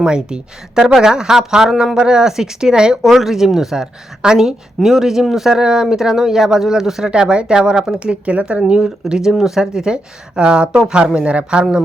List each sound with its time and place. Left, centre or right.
0.0 s speech: centre
7.1 s speech: centre
7.9 s speech: right
8.8 s speech: centre